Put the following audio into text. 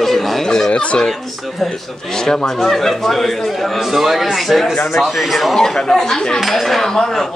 Is it nice? Yeah, it's sick. Just got mine. So I can take this top piece off.